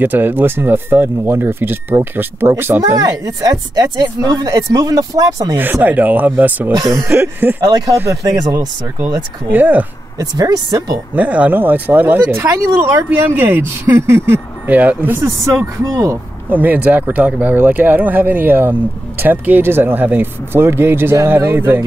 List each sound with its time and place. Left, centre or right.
0.0 s speech: right
3.0 s speech: right
5.6 s speech: right
6.7 s speech: right
7.2 s speech: right
7.7 s speech: right
8.4 s speech: right
9.5 s speech: right
10.1 s speech: right
11.1 s speech: centre
12.4 s speech: right
14.7 s speech: right
15.8 s speech: right
16.4 s speech: right